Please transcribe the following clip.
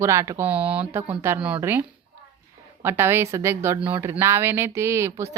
ಆಟ್ಕೊಂತ ಕುಂತಾರ ನೋಡ್ರಿ. ಒಟ್ಟು ಅವೇ ಸದ್ಯಕ್ಕೆ ದೊಡ್ಡ ನೋಡ್ರಿ. ನಾವೇನೈತಿ ಪುಸ್ತಕ.